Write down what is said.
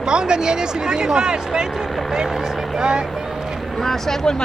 Bon, Daniele, se vedemo. Ma segue el